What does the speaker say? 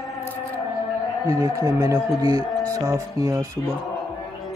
ये देखें, मैंने खुद ही साफ़ किया सुबह।